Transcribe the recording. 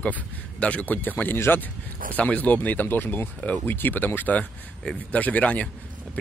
Даже какой-нибудь Ахмадинеджад, самый злобный, там должен был уйти, потому что даже в Иране.